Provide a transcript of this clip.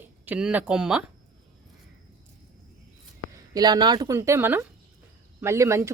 చిన్న కొమ్మ. ఇలా నాటుకుంటే మనం మళ్ళీ మంచి.